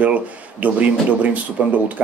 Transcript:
Byl dobrým vstupem do utkání.